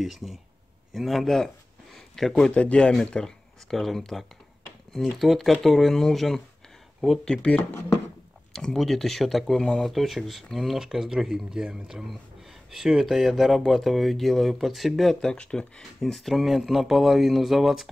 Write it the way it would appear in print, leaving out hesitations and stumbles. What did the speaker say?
Иногда какой-то диаметр, скажем так, не тот, который нужен. Вот теперь будет еще такой молоточек немножко с другим диаметром. Все это я дорабатываю, делаю под себя, так что инструмент наполовину заводской.